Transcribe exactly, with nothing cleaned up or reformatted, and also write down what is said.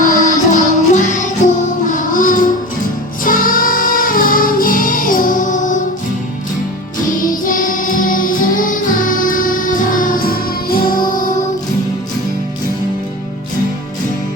정말 고마워. 사랑해요. 이제는 알아요.